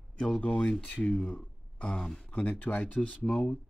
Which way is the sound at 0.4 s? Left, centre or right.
Left.